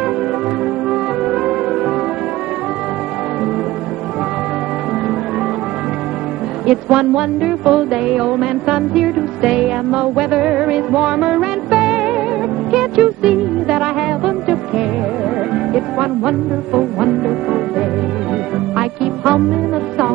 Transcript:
It's one wonderful day, old man sun's here to stay, and the weather is warmer and fair. Can't you see that I haven't a care? It's one wonderful, wonderful day. I keep humming a song.